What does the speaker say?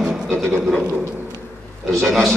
Do tego grobu, że nasze